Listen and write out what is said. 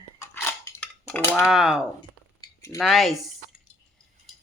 Wow, nice.